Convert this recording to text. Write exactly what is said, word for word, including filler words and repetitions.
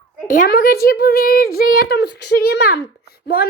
Ja mogę ci powiedzieć, że ja tą skrzynię mam, bo ona